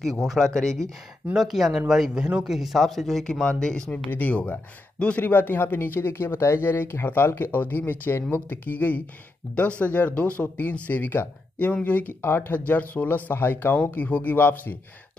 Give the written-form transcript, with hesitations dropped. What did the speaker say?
की घोषणा करेगी, न कि आंगनबाड़ी बहनों के हिसाब से जो है कि मानदेय इसमें वृद्धि होगा। दूसरी बात यहाँ पे नीचे देखिए बताया जा रहा है कि हड़ताल के अवधि में चयन मुक्त की गई 10,203 सेविका एवं जो है कि 8,016 सहायिकाओं की होगी वापसी। तो।